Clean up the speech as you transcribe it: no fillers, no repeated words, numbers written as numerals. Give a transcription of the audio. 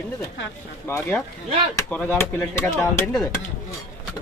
දෙන්නද? භාගයක් කොර ගාලා පිලට් එකක් දාලා දෙන්නද?